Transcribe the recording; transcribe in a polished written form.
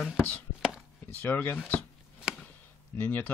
Insurgent, Ninja.